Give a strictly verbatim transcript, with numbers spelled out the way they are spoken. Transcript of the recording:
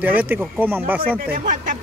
Diabéticos coman bastante.